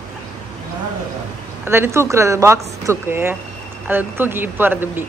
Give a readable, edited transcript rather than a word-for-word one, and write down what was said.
அதை தூக்குறது, பாக்ஸ் தூக்கு, அதை தூக்கிக்கிட்டு போகிறது இப்படி.